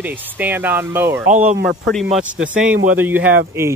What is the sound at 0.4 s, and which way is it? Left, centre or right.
Speech, centre.